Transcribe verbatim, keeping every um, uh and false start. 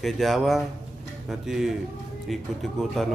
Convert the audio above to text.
Ke Jawa nanti ikut-ikutan.